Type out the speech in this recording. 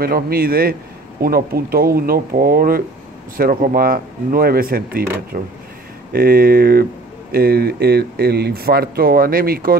Menos mide 1.1 por 0,9 centímetros. El infarto anémico.